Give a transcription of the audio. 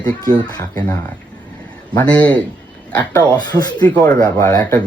কেউ থাকে না আর। মানে একটা অস্বস্তিকর ব্যাপার, একটা।